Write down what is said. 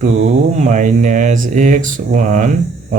2 minus x1।